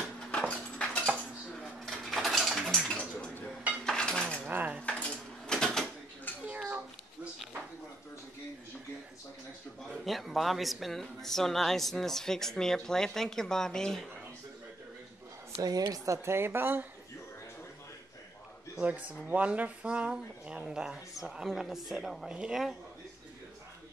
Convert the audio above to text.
All right. Yeah, Bobby's been so nice and has fixed me a plate. Thank you, Bobby. So here's the table. Looks wonderful. And so I'm going to sit over here.